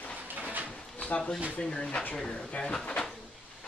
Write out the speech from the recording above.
Stop putting your finger in that trigger, okay?